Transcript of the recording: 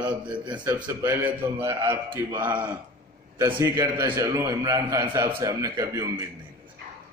देते हैं। सबसे पहले तो मैं आपकी वहाँ तस्हीह करता चलूँ, इमरान खान साहब से हमने कभी उम्मीद नहीं।